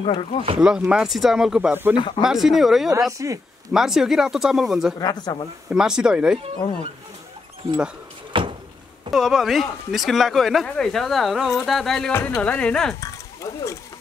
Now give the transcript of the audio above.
ल मार्सी चामलको भात पनि मार्सी नै हो र यो? मार्सी हो कि रातो चामल भन्छ? रातो चामल। मार्सी त होइन है। ल अब हामी निस्किन लागेको होइन। हिसाब त हाम्रो उता दाइले गरिदिनु होला नि होइन?